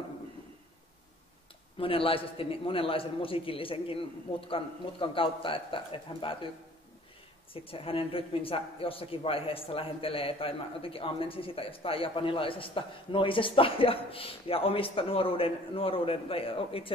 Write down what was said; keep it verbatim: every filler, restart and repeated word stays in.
Monenlaisesti, monenlaisen musiikillisenkin mutkan, mutkan kautta, että, että hän päätyy, sitten se hänen rytminsä jossakin vaiheessa lähentelee, tai mä jotenkin ammensin sitä jostain japanilaisesta noisesta ja, ja omista nuoruuden, nuoruuden tai itse.